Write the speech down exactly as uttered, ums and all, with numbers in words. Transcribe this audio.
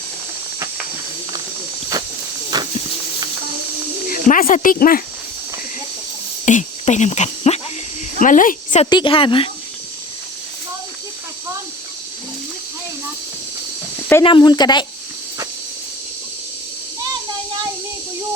มาสติ๊กมา เอ้ยไปนำกันมา มาเลยสติ๊กหามา ไปนำหุ่นก็ได้ แม่ใหญ่มีกูอยู่